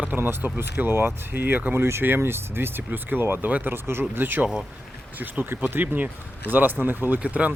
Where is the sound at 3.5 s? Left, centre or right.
Right.